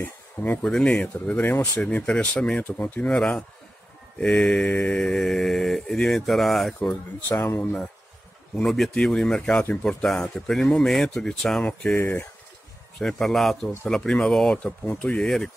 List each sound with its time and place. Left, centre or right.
0.0 s speech: left
0.7 s speech: centre
1.1 s speech: left; by 6.7 s centre
7.4 s speech: left
8.5 s speech: centre
11.9 s speech: left
13.0 s speech: centre
14.9 s speech: centre
15.2 s speech: centre